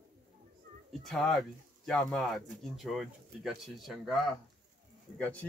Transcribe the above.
Itabi ry'amazi ry'injonjo rigacisha ngaha.